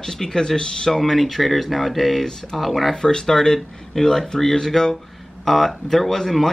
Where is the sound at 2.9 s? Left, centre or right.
Centre.